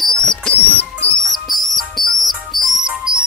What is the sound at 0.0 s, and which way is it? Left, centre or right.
Music, centre.